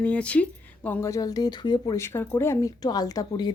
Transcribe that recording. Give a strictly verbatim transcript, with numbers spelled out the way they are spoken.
নিয়েছি, গঙ্গা জল দিয়ে ধুয়ে পরিষ্কার করে আমি একটু আলতা পরিয়ে।